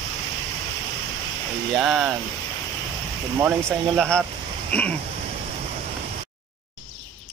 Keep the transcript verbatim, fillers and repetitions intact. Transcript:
Ayan. Good morning sa inyo lahat.